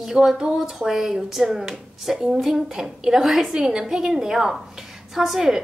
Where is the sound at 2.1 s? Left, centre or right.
Centre.